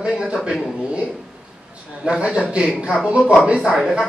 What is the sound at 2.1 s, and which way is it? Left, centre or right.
A man's voice, right.